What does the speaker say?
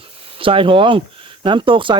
ทรายทอง น้ำตกทราย